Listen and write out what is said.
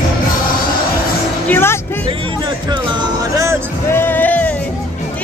Do you like pina coladas? Hey.